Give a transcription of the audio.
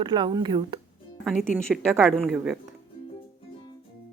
लावून घेऊत आणि 3 शिट्ट्या काढून घेऊयात.